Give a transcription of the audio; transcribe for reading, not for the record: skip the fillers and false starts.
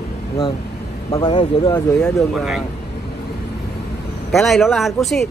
Vâng. Bác quay ở dưới đường. Cái này nó là Hàn Quốc xịn.